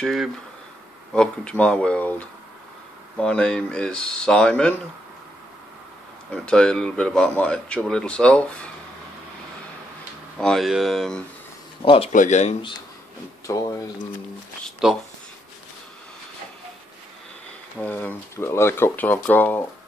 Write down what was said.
YouTube, welcome to my world. My name is Simon. Let me tell you a little bit about my chubby little self. I like to play games and toys and stuff. Little helicopter I've got.